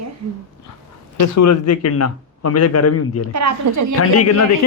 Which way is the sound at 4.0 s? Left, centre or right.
Left.